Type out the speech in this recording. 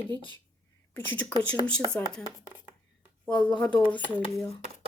Bir çocuk kaçırmışız zaten. Vallahi doğru söylüyor.